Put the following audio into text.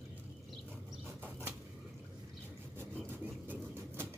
(no speech)